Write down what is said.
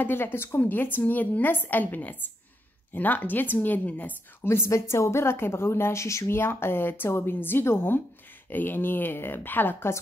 اللي عطيتكم ديال 8 الناس البنات، هنا ديال 8 الناس. وبالنسبة للتوابل راه كيبغيونا شي شوية التوابل نزيدوهم، يعني بحال هكا.